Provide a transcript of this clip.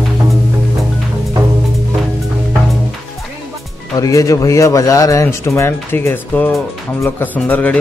और ये जो भैया बजा रहे हैं इंस्ट्रूमेंट, ठीक है, इसको हम लोग का सुंदरगढ़ी।